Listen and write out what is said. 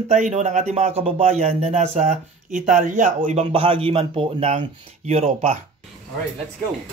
No, ng ating mga kababayan na nasa Italia o ibang bahagi man po ng Europa. Alright, let's go.